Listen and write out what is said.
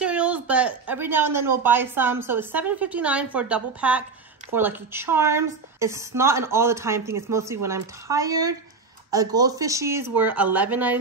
Cereals, but every now and then we'll buy some. So it's $7.59 for a double pack for Lucky Charms. It's not an all the time thing. It's mostly when I'm tired. The Goldfishies were $11.99.